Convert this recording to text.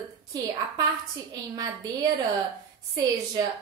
Que a parte em madeira seja